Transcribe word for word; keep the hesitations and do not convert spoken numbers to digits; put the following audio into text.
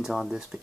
On this